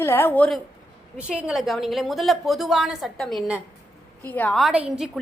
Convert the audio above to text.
இதுல ஒரு விஷயங்களை கவனிங்களேன். முதல்ல பொதுவான சட்டம் என்ன? ஆடையின்றி.